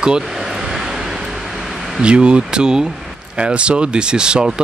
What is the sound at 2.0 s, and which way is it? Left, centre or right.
Speech, right.